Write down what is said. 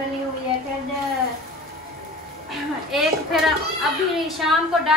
बनी हुई है। फिर एक फिर अभी शाम को।